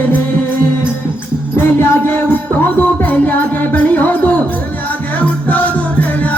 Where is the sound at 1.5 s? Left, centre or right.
Left.